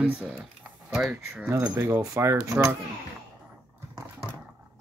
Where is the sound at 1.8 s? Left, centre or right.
Right.